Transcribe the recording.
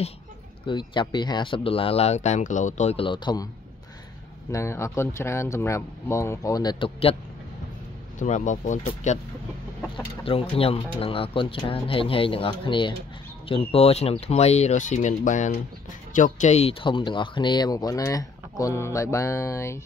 គឺចាប់ពី50ដុល្លារឡើងតាមគីឡូតូចគីឡូធំហ្នឹង។ អរគុណច្រើនសម្រាប់បងប្អូនដែលទុកចិត្ត សម្រាប់បងប្អូនទុកចិត្តទ្រង់ខ្ញុំនិងអរគុណច្រើនហេងហេងទាំងអស់គ្នា។ ជូនពរឆ្នាំថ្មីរកស៊ីមានបានជោគជ័យធំទាំងអស់គ្នាបងប្អូនណា។ អរគុណ បាយបាយ។